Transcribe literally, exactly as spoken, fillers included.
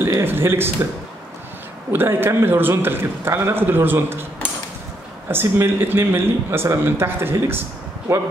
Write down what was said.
الايه في ال helix ده، وده هيكمل horizontal كده. تعالى ناخد ال horizontal، هسيب مل اتنين مللي مثلا من تحت ال helix. وابدا.